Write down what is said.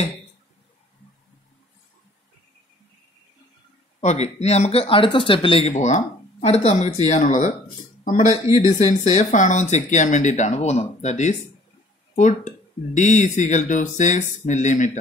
Okay, ഇനി നമുക്ക് അടുത്ത സ്റ്റെപ്പിലേക്ക് പോകാം. അടുത്ത നമുക്ക് ചെയ്യാനുള്ളത് നമ്മുടെ ഈ ഡിസൈൻ സേഫ് ആണോ എന്ന് ചെക്ക് ചെയ്യാൻ വേണ്ടിയിട്ടാണ് പോകുന്നത്. That is put D is equal to 6 millimetre.